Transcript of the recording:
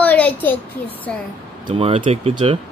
I take picture. Tomorrow take picture?